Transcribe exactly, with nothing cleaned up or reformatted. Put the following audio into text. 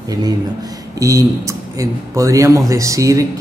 Qué lindo. Y eh, podríamos decir.